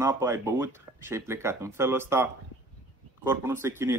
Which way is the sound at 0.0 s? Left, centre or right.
Centre.